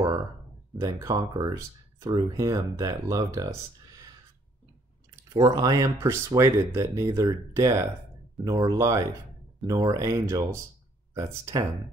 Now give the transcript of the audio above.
Than conquerors through him that loved us. For I am persuaded that neither death, nor life, nor angels, that's 10.